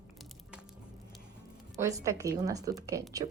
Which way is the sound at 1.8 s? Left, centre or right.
Centre.